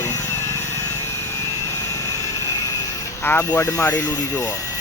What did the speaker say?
આ બોર્ડ મારેલું રહ્યું, જુઓ.